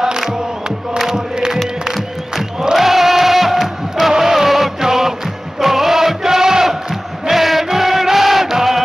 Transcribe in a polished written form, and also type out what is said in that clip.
東京東京眠らない。